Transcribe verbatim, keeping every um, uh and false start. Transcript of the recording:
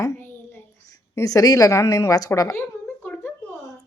ಇಲ್ಲ ಇಲ್ಲ. ನೀನು ಸರಿ ಇಲ್ಲ, ನಾನು ನಿನ್ಗೆ ವಾಚ್ ಕೊಡಲ್ಲ. ಏ ಮಮ್ಮಿ, ಕೊಡ್ಬೇಕು.